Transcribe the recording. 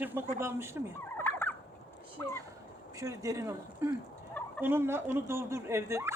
Çırpma kabı almıştım ya. Şey, Şöyle derin olan. Onunla onu doldur evde.